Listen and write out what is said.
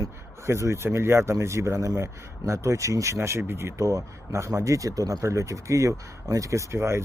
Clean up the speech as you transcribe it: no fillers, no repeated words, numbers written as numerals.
Хизуються мільярдами, зібраними на той чи іншій нашій біді. То на Охматдиті, то на прильоті в Київ. Вони тільки співають.